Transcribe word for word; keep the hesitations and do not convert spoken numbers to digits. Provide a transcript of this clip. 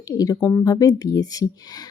এরকমভাবে দিয়েছি।